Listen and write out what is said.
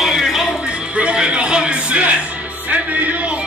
Homies, reppin' 100 sets. And they all.